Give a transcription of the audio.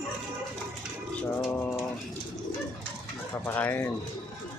So, papakain.